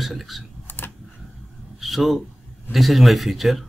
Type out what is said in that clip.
Selection. So this is my feature.